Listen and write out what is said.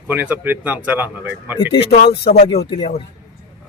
होण्याचा प्रयत्न आमचा राहणार आहे. किती स्टॉल सहभागी होतील यावर?